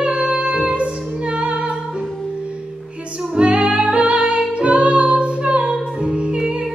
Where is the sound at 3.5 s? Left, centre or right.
Right.